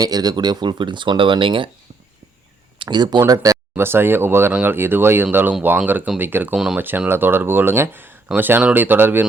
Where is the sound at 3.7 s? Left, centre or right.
Right.